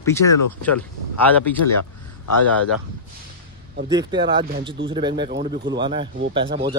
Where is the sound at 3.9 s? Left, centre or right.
Centre.